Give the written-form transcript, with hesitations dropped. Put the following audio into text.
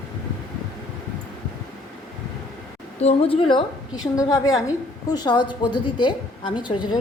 তরমুজগুলো কী সুন্দরভাবে আমি খুব সহজ পদ্ধতিতে আমি ছোটো ছোটো।